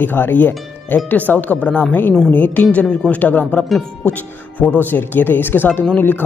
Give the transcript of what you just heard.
दिखा रही है। एक्ट्रेस साउथ का बड़ा नाम है। इन्होंने 3 जनवरी को इंस्टाग्राम पर अपने कुछ फोटो शेयर किए थे। इसके साथ उन्होंने लिखा।